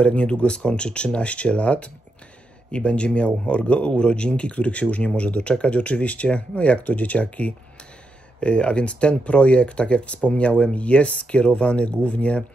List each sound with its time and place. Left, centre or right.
0.0 s speech: left